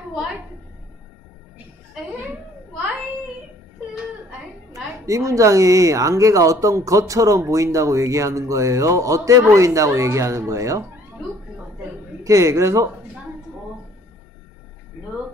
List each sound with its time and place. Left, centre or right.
5.0 s speech: right
12.2 s speech: right